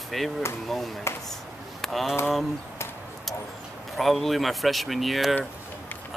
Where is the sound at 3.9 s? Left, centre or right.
Centre.